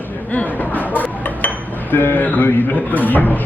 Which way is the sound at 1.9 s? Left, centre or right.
Left.